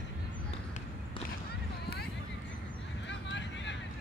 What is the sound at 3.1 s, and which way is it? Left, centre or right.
Vehicle, left.